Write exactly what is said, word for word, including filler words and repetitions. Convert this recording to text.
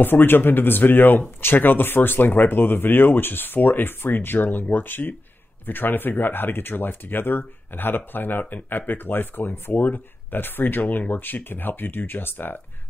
Before we jump into this video, check out the first link right below the video, which is for a free journaling worksheet. If you're trying to figure out how to get your life together and how to plan out an epic life going forward, that free journaling worksheet can help you do just that.